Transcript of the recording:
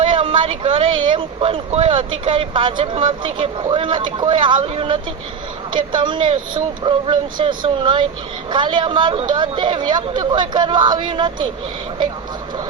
કોઈ અમારી ઘરે એમ પણ કોઈ અધિકારી ભાજપમાંથી કે કોઈમાંથી કોઈ આવ્યું નથી કે તમને શું પ્રોબ્લેમ છે, શું નહીં. ખાલી અમારું દર્દ એ વ્યક્ત કોઈ કરવા આવ્યું નથી. એક.